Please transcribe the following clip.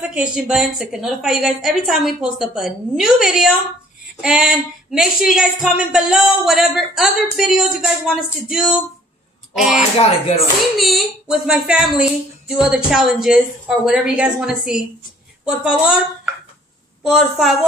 Notification button so it can notify you guys every time we post up a new video. And make sure you guys comment below whatever other videos you guys want us to do. Oh, I got a good one. See me with my family do other challenges or whatever you guys want to see. Por favor, por favor.